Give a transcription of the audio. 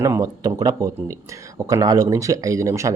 మొత్తం కూడా పోతుంది. ఒక 4 నుంచి 5 నిమిషాలు.